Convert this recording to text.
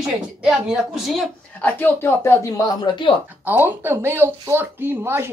Gente, é a minha cozinha. Aqui eu tenho uma pedra de mármore aqui, ó. Aonde também eu tô aqui imaginando.